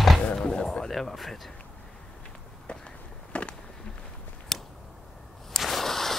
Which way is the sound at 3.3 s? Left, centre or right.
Left.